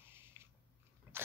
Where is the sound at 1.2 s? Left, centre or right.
Right.